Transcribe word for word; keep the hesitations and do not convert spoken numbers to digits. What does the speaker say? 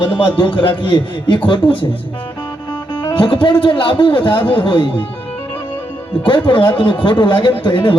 મનમાં દુઃખ રાખીએ એ ખોટું છે. હકપણ જો લાંબુ વધારવું હોય, કોઈ પણ વાતનું ખોટું લાગે ને તો એને.